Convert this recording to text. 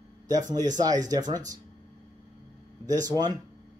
Definitely a size difference. This one.